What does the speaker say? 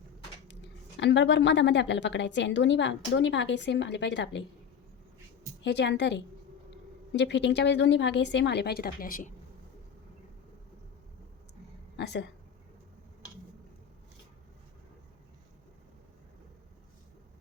आणि बरोबर मधामध्ये आपल्याला पकडायचे आणि दोन्ही भाग हे सेम आले पाहिजेत आपले. हे जे अंतर आहे म्हणजे फिटिंगच्या वेळेस दोन्ही भाग हे सेम आले पाहिजेत आपले असे असं.